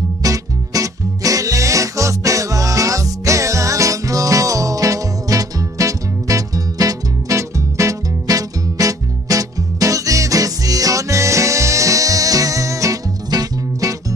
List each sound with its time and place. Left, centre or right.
0.2 s music: right